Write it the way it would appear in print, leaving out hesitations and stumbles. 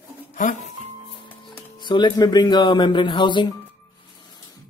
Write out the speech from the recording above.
Huh? So let me bring a membrane housing.